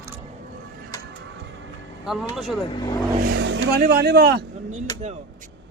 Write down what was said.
তাল 1500 দেয়। নিবা নিবা নিবা। নিলে দাও।